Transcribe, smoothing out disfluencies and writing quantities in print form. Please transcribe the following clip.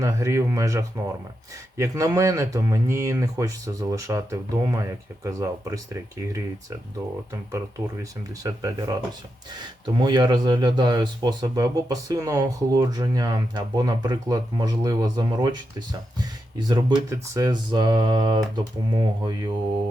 Нагрів в межах норми. Як на мене, то мені не хочеться залишати вдома, як я казав, пристрій, який гріється до температур 85 градусів. Тому я розглядаю способи або пасивного охолодження, або, наприклад, можливо, заморочитися і зробити це за допомогою.